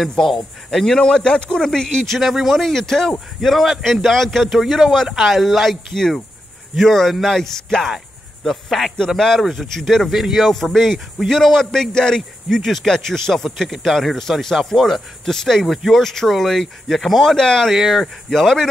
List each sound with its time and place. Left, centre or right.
0.3 s speech: centre
1.0 s speech: left
2.1 s speech: centre
2.6 s speech: centre
5.9 s speech: centre
8.5 s speech: centre
15.6 s speech: centre
17.4 s speech: centre
17.6 s speech: centre
18.0 s speech: centre